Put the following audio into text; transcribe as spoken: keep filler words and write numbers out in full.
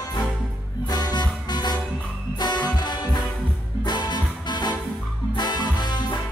(no speech)